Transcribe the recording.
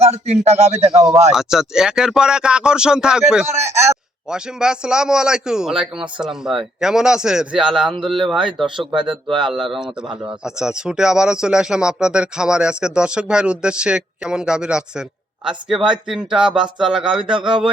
আর তিনটা গাভি দেখাবো ভাই। আচ্ছা, একের পর এক আকর্ষণ থাকবে। ওয়াসিম ভাই, আসসালামু আলাইকুম। ওয়ালাইকুম আসসালাম ভাই। কেমন আছেন? জি আলহামদুলিল্লাহ ভাই, দর্শক ভাইদের দোয়া আল্লাহর রহমতে ভালো আছে। আচ্ছা, ছুটে আবারও চলে আসলাম আপনাদের খামারে। আজকে দর্শক ভাইয়ের উদ্দেশ্যে কেমন গাভী রাখছেন? আজকে ভাই তিনটা বাচ্চা গাভি দেখাবো।